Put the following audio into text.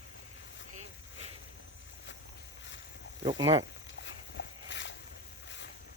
รกมาก